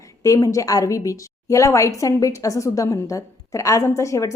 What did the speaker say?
ते म्हणजे RV beach. याला white sand beach असं सुद्धा म्हणतात. तर आज आमचा शेवटचा.